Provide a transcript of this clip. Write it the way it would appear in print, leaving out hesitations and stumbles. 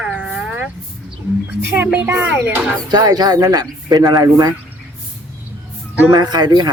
แทบไม่ได้เลยครับ ใช่ใช่นั่นแหละเป็นอะไรรู้ไหม รู้ไหมใครที่หา